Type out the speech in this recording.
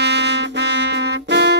(no speech)